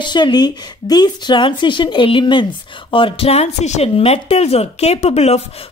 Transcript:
Especially these transition elements or transition metals are capable of